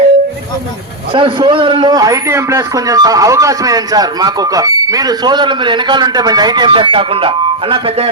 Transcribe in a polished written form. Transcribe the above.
Sir సోదరులు IT employees కొంచెం అవకాశం ఏంటి సార్ మాకు? ఒక మీరు సోదరులు మీరు వెనకాలంటే మంచి IT employees కాకుండా అన్న పెద్ద.